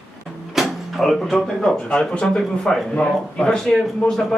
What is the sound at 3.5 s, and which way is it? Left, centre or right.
Speech, centre.